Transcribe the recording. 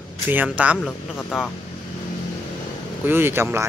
Phi 28 luôn, rất là to. Cô chú gì trồng lại.